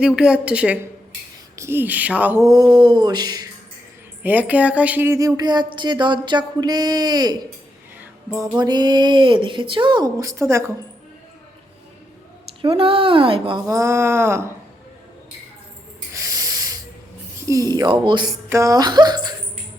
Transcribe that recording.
উঠে যাচ্ছে সে। কি সাহস, একা একা সিঁড়ি দিয়ে উঠে যাচ্ছে দরজা খুলে। বাবারে, দেখেছো অবস্থা দেখো। শোনাই বাবা, কি অবস্থা।